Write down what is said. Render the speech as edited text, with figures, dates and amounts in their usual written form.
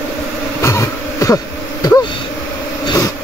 (no speech)